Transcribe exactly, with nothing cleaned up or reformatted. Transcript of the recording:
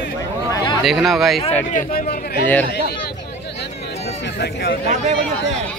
देखना होगा इस साइड के प्लेयर।